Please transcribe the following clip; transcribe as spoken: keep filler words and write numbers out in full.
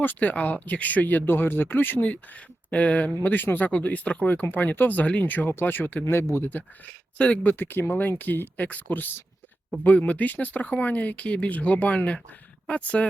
Кошти, а якщо є договір заключений е, медичного закладу і страхової компанії, то взагалі нічого оплачувати не будете. Це якби такий маленький екскурс в медичне страхування, яке є більш глобальне, а це.